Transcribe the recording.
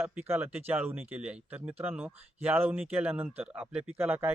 पिकाला त्याची आळवणी केली आहे. तर मित्रांनो, ही आळवणी केल्यानंतर आपल्या पिकाला काय